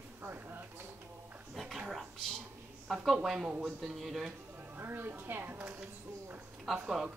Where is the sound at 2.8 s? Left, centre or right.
Centre.